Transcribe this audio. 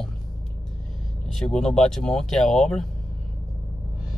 Chegou no Batmon, que é a obra.